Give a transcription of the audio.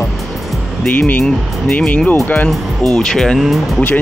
黎明路跟五权。